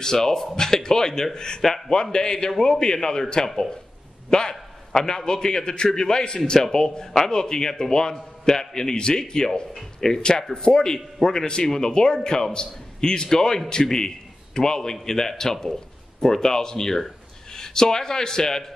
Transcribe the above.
Yourself by going there that one day there will be another temple. But I'm not looking at the tribulation temple. I'm looking at the one that in Ezekiel chapter 40, we're going to see when the Lord comes, he's going to be dwelling in that temple for 1,000 years. So as I said,